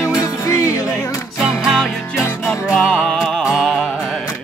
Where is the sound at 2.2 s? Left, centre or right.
Left.